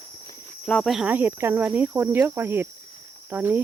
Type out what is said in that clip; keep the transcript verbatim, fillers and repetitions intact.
เราไปหาเห็ดกันวันนี้คนเยอะกว่าเห็ด ตอนนี้